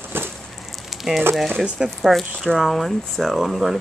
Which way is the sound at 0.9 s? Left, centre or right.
Centre.